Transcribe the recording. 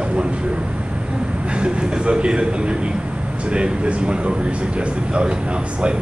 One true. It's okay to undereat today because you went over your suggested calorie count slightly.